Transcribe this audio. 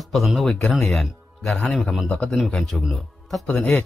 Badanna way garanayaan, gaar ahaan iminka mandaqaddan iminkaan joogno, dad badan ayaa.